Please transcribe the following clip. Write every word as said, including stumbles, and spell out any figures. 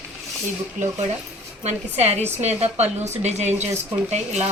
ఈ బుక్లో కూడా మనకి శారీస్ మీద పల్లూస్ డిజైన్ చేసుకుంటే ఇలా.